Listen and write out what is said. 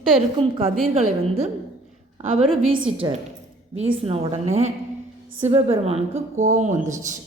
இருக்கும் கதிர்களை வந்து அவர் வீசிட்டார். வீசின உடனே சிவபெருமானுக்கு கோபம் வந்துருச்சு.